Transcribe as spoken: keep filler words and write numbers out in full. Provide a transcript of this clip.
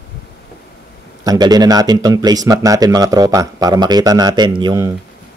Tanggalin na natin tong placemat natin mga tropa para makita natin yung